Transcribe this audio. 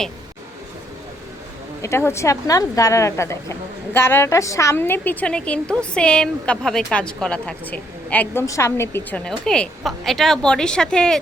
এটা হচ্ছে আপনার গারারাটা দেখেন, গারারাটা সামনে পিছনে কিন্তু সেম ভাবে কাজ করা থাকছে, একদম সামনে পিছনে। ওকে, এটা বডির সাথে।